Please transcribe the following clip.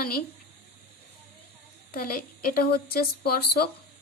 নিই, তাহলে এটা হচ্ছে স্পর্শক।